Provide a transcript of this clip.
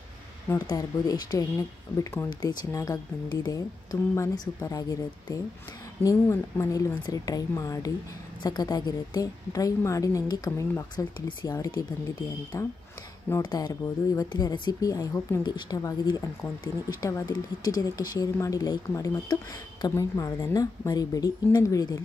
ನೋಡ್ತಾ ಇರ್ಬೋದು ಎಷ್ಟು ಎಣ್ಣೆ ಬಿಟ್ಕೊಂಡಿದೆ, ಚೆನ್ನಾಗಾಗಿ ಬಂದಿದೆ, ತುಂಬಾ ಸೂಪರಾಗಿರುತ್ತೆ. ನೀವು ಮನೇಲಿ ಒಂದ್ಸರಿ ಟ್ರೈ ಮಾಡಿ, ಸಖತ್ತಾಗಿರುತ್ತೆ. ಟ್ರೈ ಮಾಡಿ ನನಗೆ ಕಮೆಂಟ್ ಬಾಕ್ಸಲ್ಲಿ ತಿಳಿಸಿ ಯಾವ ರೀತಿ ಬಂದಿದೆ ಅಂತ. ನೋಡ್ತಾ ಇರ್ಬೋದು. ಇವತ್ತಿನ recipe I hope ನಿಮಗೆ ಇಷ್ಟವಾಗಿದೆ ಅಂದ್ಕೊತೀನಿ. ಇಷ್ಟವಾದಲ್ಲಿ ಹೆಚ್ಚು ಜನಕ್ಕೆ ಶೇರ್ ಮಾಡಿ, ಲೈಕ್ ಮಾಡಿ ಮತ್ತು ಕಮೆಂಟ್ ಮಾಡೋದನ್ನು ಮರಿಬೇಡಿ. ಇನ್ನೊಂದು ವಿಡಿಯೋದಲ್ಲಿ.